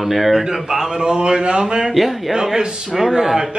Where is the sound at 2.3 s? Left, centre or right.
Centre.